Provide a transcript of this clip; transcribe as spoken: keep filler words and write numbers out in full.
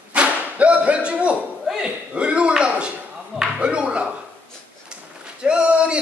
야, 별주부. 얼른 올라오시오. 얼른 올라와. 저리.